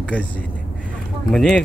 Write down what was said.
Магазине. Мне